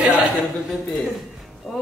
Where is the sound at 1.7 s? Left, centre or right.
Centre.